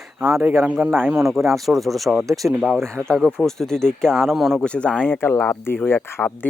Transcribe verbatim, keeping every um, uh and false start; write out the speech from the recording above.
আর এই গ্রাম কান্না আমি মনে করি আর ছোটো ছোটো শহর দেখছি বা ওর হেতাগো প্রস্তুতি দেখে আরও মনে করছে যে আমি একটা লাভ দি হইয়া খাপ দি।